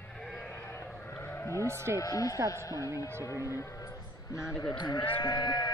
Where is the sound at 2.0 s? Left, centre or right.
Left.